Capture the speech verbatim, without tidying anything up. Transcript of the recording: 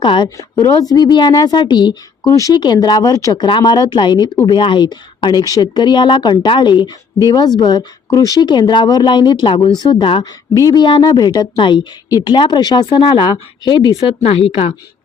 रोज बी बियाण्यासाठी कृषी केंद्रावर चकरा मारत लाईनीत उभे आहेत. अनेक शेतकरी याला कंटाळले. दिवसभर कृषी केंद्रावर लाईनीत लागून सुद्धा बी बियाणं भेटत नाही. इथल्या प्रशासनाला हे दिसत नाही का?